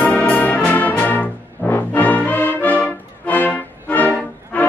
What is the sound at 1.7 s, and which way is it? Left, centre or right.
Music, left.